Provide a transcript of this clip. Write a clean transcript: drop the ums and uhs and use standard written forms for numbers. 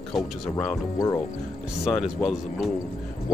Cultures around the world, the sun as well as the moon.